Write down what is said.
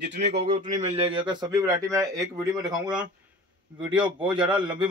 जितनी कहोगे उतनी मिल जाएगी। अगर सभी वैरायटी मैं एक वीडियो में दिखाऊंगा ना, वीडियो बहुत ज़्यादा लंबी।